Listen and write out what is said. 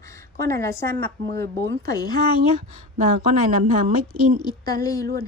Con này là size mặc 14,2 nhá. Và con này là hàng made in Italy luôn.